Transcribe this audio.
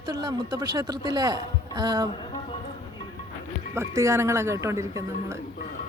മുത്തപ്പ ക്ഷേത്രത്തിലെ ഭക്തിഗാനങ്ങളാണ് കേട്ടോണ്ടിരിക്കുന്നത് നമ്മൾ.